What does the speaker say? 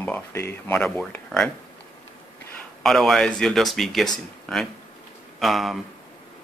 Of the motherboard, right? Otherwise, you'll just be guessing, right?